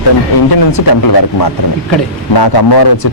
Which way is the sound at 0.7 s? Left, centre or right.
Left.